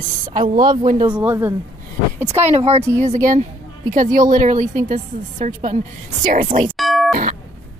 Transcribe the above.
I love Windows 11. It's kind of hard to use again because you'll literally think this is a search button. Seriously.